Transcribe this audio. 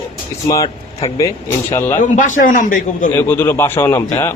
Smart থাকবে ইনশাল্লাহ। এবং বাসায়ও নামবে এই কবুতর। এই কবুতর বাসাও নামবে, হ্যাঁ।